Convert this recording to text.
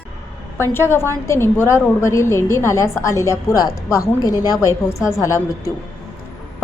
पंचगव्हाण ते निंभोरा रोडवरील लेंडी नाल्यास आलेल्या पुरात वाहून गेलेल्या वैभवचा झाला मृत्यू.